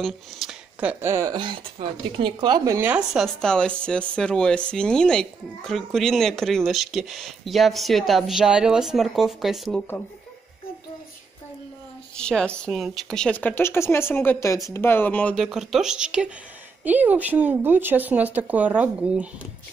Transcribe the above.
этого пикник-клаба мясо осталось сырое, свинина и куриные крылышки. Я все это обжарила с морковкой, с луком. Сейчас, сыночка, сейчас картошка с мясом готовится. Добавила молодой картошечки. И, в общем, будет сейчас у нас такое рагу.